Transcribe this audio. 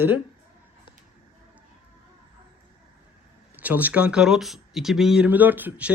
Çalışkan Karot 2024 şey.